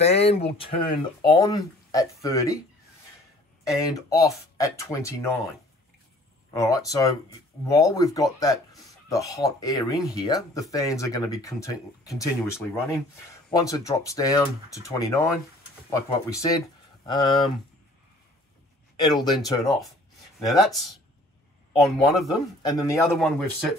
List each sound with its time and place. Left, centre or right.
0.0 s speech: centre
1.4 s speech: centre
3.6 s speech: centre
6.5 s speech: centre
18.9 s speech: centre